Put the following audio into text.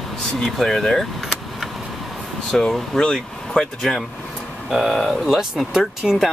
CD player there. So really quite the gem. Less than 13,000.